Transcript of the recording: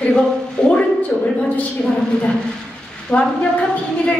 그리고 오른쪽을 봐주시기 바랍니다. 완벽한 비밀을.